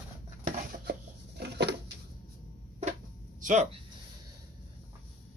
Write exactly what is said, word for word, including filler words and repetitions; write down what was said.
So,